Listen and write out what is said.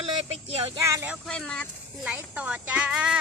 เลยไปเกี่ยวหญ้าแล้วค่อยมาไหลต่อจ้า